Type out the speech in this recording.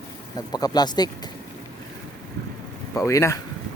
Nagpaka-plastic. Pauwi na.